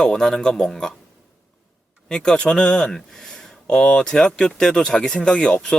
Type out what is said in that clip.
원하는 건 뭔가. 그러니까 저는 대학교 때도 자기 생각이 없었.